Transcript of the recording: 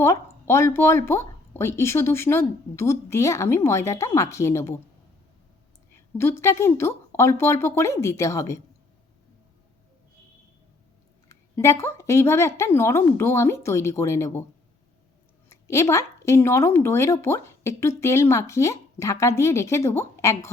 পর অল্প অল্প ওই ঈষদুষ্ণ দুধ দিয়ে আমি ময়দাটা মাখিয়ে নেব। দুধটা কিন্তু অল্প অল্প করেই দিতে হবে। দেখো, এইভাবে একটা নরম ডো আমি তৈরি করে নেব। এবার এই নরম ডোয়ের ওপর একটু তেল মাখিয়ে ঢাকা দিয়ে রেখে দেবো 1 ঘন্টা।